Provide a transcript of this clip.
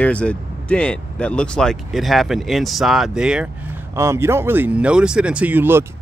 There's a dent that looks like it happened inside there. You don't really notice it until you look.